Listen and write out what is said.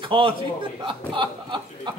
Called you.